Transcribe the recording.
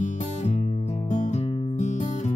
(no speech)